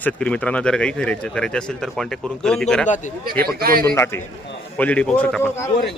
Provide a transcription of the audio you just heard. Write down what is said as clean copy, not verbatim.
शेतकरी मित्रांना जर काही खरेदी करायचे असेल तर कॉन्टॅक्ट करून खरेदी करा. हे फक्त दोन दोन दाते. क्वालिटी पाहू शकता आपण.